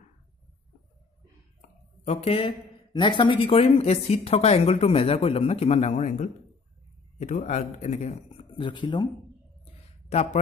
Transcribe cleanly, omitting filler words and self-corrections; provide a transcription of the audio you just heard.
Okay, next আমি কি কৰিম? এই চিত থকা এংগলটো মেজাৰ কৰি ল'ম ন, কিমান ডাঙৰ এংগল এইটো এনেকৈ জুখি ল'ম। তাৰ পৰা।